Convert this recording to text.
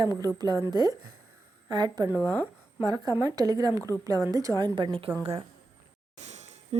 குரூப்பில் வந்து ஆட் பண்ணுவோம். மறக்காமல் டெலிகிராம் குரூப்பில் வந்து ஜாயின் பண்ணிக்கோங்க.